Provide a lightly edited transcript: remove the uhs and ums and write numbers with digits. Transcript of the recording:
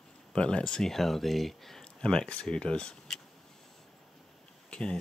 But let's see how the MX2 does. Okay,